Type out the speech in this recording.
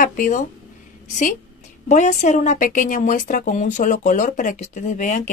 Rápido, ¿sí? Voy a hacer una pequeña muestra con un solo color para que ustedes vean que